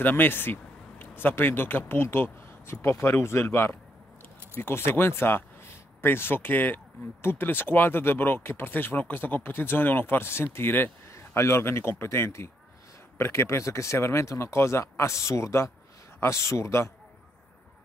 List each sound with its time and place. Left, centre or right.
0.0 s speech: left
11.1 s speech: left